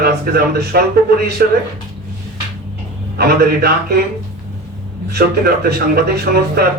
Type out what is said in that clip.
আজকে যে আমাদের স্বল্প পরিসরে আমাদের এই ডাকে সত্যিকার অর্থে সাংবাদিক সংস্থার।